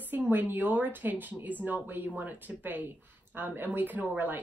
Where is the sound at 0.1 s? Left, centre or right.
Right.